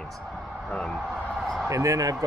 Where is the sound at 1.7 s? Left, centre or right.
Right.